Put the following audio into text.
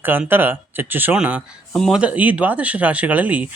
ಮುಖಾಂತರ ಚರ್ಚಿಸೋಣ. ಈ ದ್ವಾದಶ ರಾಶಿಗಳಲ್ಲಿ.